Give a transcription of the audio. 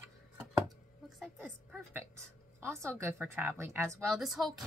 Looks like this. Perfect. Also good for traveling as well. This whole